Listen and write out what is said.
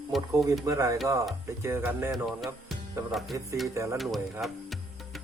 หมดโควิดเมื่อไหร่ก็ได้เจอกันแน่นอนครับสำหรับ FC แต่ละหน่วยครับ